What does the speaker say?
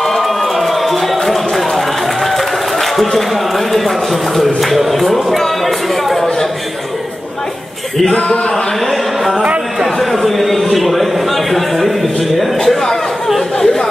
Wyciągamy, nie patrząc, co jest w środku. I zakładamy, a następnie przekazujemy worek następnej dziewczynie. Trzymaj, trzymaj.